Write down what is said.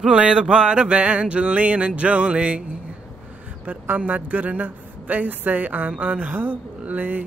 Play the part of Angelina Jolie, but I'm not good enough. They say I'm unholy.